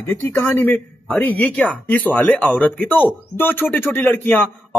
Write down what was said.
आगे की कहानी में। अरे ये क्या, इस वाले औरत की तो दो छोटी छोटी लड़कियां।